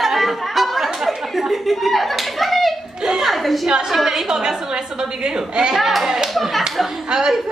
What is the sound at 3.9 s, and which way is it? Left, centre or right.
A woman's voice, centre.